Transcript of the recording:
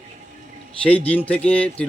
সেই দিন থেকে।